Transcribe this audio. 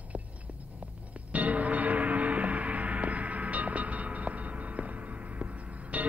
(no speech)